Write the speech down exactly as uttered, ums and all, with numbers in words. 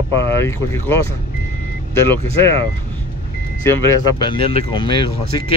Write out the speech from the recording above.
Para ahí cualquier cosa, de lo que sea. Siempre ella está pendiente conmigo. Así que.